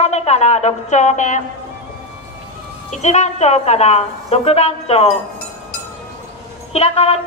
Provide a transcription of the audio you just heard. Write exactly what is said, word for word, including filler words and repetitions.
目からろく丁目、いちばん町からろくばん町、平川。